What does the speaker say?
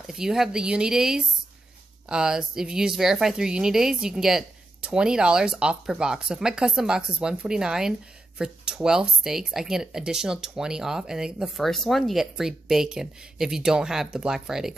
If you have the UNiDAYS, if you use Verify through UNiDAYS, you can get $20 off per box. So if my custom box is $149 for 12 steaks, I can get an additional 20 off. And the first one, you get free bacon if you don't have the Black Friday.